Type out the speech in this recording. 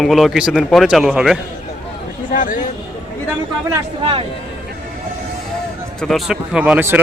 গুলো কিছুদিন পরে চালু হবে। তো দর্শক, বানেশ্বর।